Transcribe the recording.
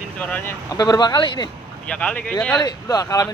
Suaranya. Sampai berapa kali ini? 3 kali kayaknya. 3 kali. Udah kalamin.